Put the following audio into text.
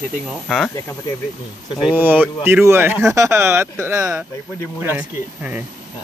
Saya tengok, Ha? Dia akan pakai brake ni. So saya Oh, tiru lah. Tiru kan. Patutlah. Lagipun dia murah sikit. Eh.